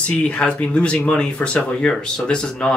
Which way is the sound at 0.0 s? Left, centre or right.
Centre.